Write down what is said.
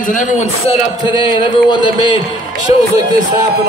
And everyone set up today and everyone that made shows like this happen.